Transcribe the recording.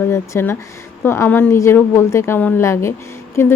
যাচ্ছে না। তো আমার নিজেরও বলতে কেমন লাগে, কিন্তু।